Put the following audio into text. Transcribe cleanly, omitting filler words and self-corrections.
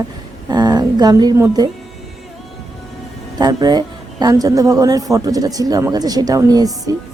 গামলির মধ্যে। তারপরে রামচন্দ্র ভগবানের ফটো যেটা ছিল আমার কাছে সেটাও নিয়ে এসেছি।